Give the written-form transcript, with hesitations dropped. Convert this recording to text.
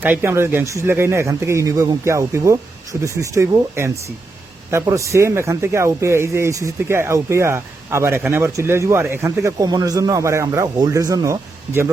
কাইটে আমরা gang switch লাগাই না, এখান থেকে ইন হইব এবং কি আউট হইব, শুধু সুইচ হইব এনসি। তারপর সেম এখান থেকে আউট হয়ে এই যে এই সুইচ থেকে আউট হইয়া আবার এখানে আবার চলে আসবো। আর এখান থেকে কমনের জন্য আবার আমরা হোল্ডের জন্য যে আমরা